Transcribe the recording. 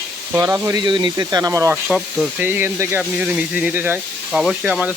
সরাসরি যদি নিতে চান আমার ওয়ার্কশপ, তো সেইখান থেকে আপনি যদি মেশিন নিতে চান, তো অবশ্যই আমাদের।